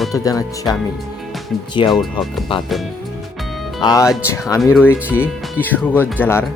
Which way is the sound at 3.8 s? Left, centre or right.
Centre.